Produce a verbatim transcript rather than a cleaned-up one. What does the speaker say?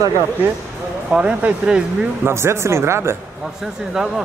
H P, quarenta e três mil. novecentos cilindrada? novecentos cilindrada.